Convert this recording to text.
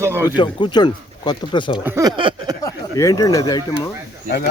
కూర్చోండి. కొత్త ప్రసాదం ఏంటండి అది ఐటమ్? అది.